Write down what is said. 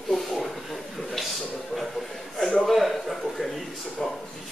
Allora, l'Apocalisse, bon.